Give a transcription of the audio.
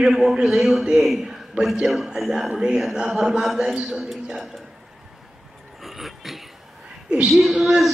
Report सही होती है, बच्चे अल्लाह उन्हें अता फरमाता है, इसको नहीं चाहता। इसी तरह।